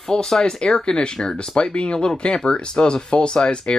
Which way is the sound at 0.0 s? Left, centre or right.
Centre.